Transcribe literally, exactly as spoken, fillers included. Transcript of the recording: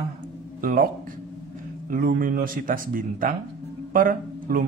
Log luminositas bintang per